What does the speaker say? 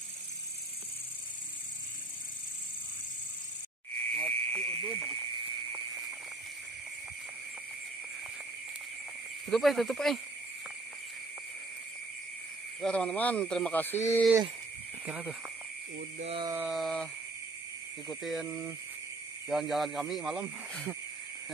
Ngopi udud. Tutup eh, tutup eh. Ya teman-teman, terima kasih Kira tuh. Udah ikutin jalan-jalan kami malam.